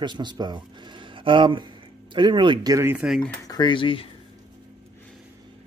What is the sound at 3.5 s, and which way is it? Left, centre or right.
Speech, centre.